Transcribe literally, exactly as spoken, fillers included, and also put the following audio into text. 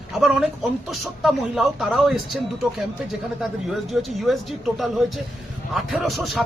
আবার অনেক অন্তঃসত্ত্বা মহিলাও, তারাও এসছেন দুটো ক্যাম্পে, যেখানে তাদের ইউএসজি হয়েছে। ইউএসজি টোটাল হয়েছে আঠেরোশো।